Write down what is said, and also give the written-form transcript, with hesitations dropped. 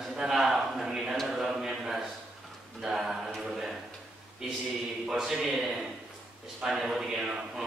Necessita la unanimitat de tots els membres de la Unió Europea. I si pot ser que Espanya voti que no.